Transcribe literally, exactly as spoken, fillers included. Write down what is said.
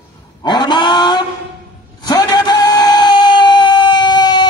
Hormat senjata!